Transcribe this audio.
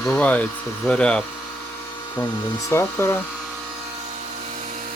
Відбувається заряд конденсатора.